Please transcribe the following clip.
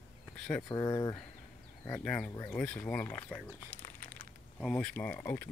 Except for right down the road. This is one of my favorites. Almost my ultimate.